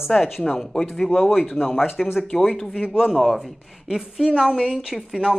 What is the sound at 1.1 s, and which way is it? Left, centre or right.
Speech, centre.